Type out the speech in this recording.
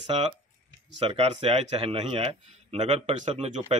पैसा सरकार से आए चाहे नहीं आए, नगर परिषद में जो पैसा।